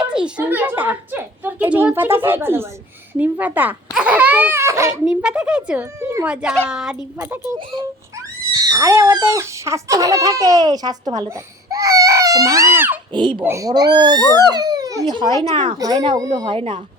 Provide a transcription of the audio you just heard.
খেয়েছিস নিম পাতা? এই নিম পাতা খেয়েছিস? নিম পাতা, নিম পাতা খেয়েছো? কি মজা, নিম পাতা খেয়েছি। আরে ওতে স্বাস্থ্য ভালো থাকে, স্বাস্থ্য ভালো থাকে। মা, এই বড় বড় কি হয় না, হয় না, ওগুলো হয় না।